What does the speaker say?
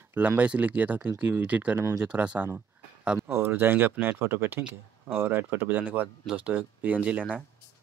लंबा इसलिए किया था क्योंकि एडिट करने में मुझे थोड़ा आसान हो। अब और जाएंगे अपने ऐड फोटो पे, ठीक है। और ऐड फोटो पे जाने के बाद दोस्तों एक PNG लेना है।